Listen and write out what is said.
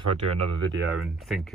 If I do another video and think